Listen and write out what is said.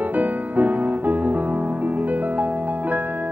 (no speech)